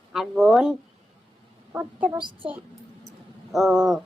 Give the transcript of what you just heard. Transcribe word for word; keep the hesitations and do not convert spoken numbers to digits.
আর বোন পড়তে বসছে। ও।